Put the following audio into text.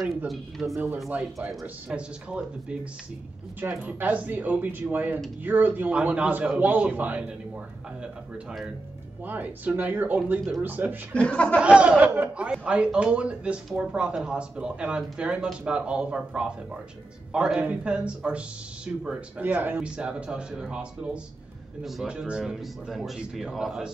The Miller Lite virus. Guys, just call it the Big C. Jack, as the OBGYN, you're the only one who's I'm not the qualified. OBGYN anymore. I've retired. Why? So now you're only the receptionist. No! I own this for-profit hospital, and I'm very much about all of our profit margins. Our EpiPens are super expensive. Yeah, we sabotage the other hospitals in the Select region so that people are rooms, then GP forced to come to office. us.